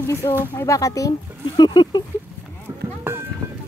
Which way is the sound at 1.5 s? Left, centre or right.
Left.